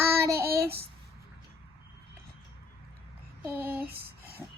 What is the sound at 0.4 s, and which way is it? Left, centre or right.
Child singing, right.